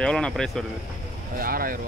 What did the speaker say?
எவ்வளோண்ணா ப்ரைஸ் வருது? அது 6000 ரூபா.